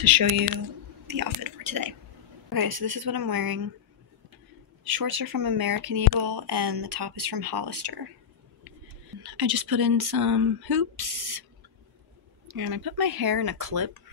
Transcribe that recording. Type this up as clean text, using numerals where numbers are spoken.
To show you the outfit for today. Okay, so this is what I'm wearing. Shorts are from American Eagle and the top is from Hollister. I just put in some hoops and I put my hair in a clip.